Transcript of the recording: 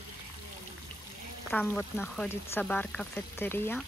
Там вот находится бар-кафетерия.